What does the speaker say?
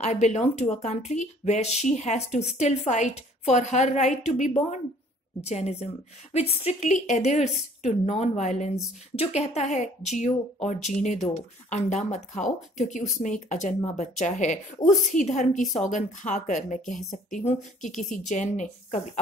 I belong to a country where she has to still fight for her right to be born. Jainism, which strictly adheres to non-violence, जो कहता है जियो और जीने दो, अंडा मत खाओ क्योंकि उसमें एक अजन्मा बच्चा है। उस ही धर्म की सौगंध खाकर मैं कह सकती हूँ कि किसी जैन ने कभी।